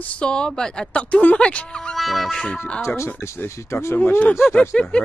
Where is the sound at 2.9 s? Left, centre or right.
Left.